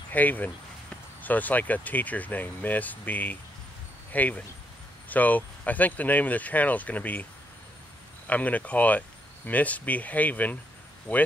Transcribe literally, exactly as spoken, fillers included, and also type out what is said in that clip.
Haven. So it's like a teacher's name, Miss B. Haven. So I think the name of the channel is gonna be, I'm gonna call it Miss Behavin' with.